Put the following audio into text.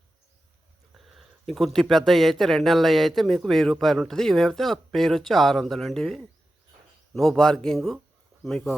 ఇంకొద్ది పెద్ద అయితే 2 నెలలు అయితే మీకు 1000 రూపాయలు ఉంటుంది. ఇవైతే పేరు వచ్చి 600 అండి. ఇవి నో బార్గింగు మీకు.